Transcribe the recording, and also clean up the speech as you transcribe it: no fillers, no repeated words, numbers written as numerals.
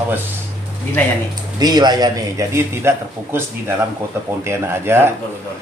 Bos? Dilayani. Dilayani. Jadi tidak terfokus di dalam kota Pontianak aja. Betul.